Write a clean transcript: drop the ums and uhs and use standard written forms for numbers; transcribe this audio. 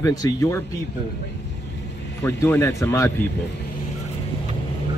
To your people for doing that to my people.